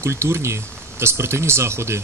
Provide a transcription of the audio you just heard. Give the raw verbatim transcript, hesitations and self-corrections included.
Культурні та спортивні заходи.